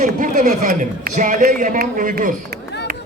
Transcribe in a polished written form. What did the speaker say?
Burada mı efendim? Jale Yaman Uygur.